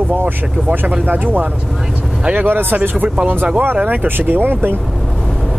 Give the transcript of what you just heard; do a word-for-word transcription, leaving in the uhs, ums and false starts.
Voucher, que o voucher é validade de um ano. Aí agora, essa vez que eu fui pra Londres agora, né, que eu cheguei ontem.